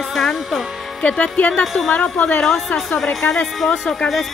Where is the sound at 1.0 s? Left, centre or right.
Left.